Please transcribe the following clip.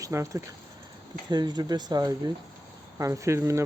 Artık bir tecrübe sahibi. Hani filmine.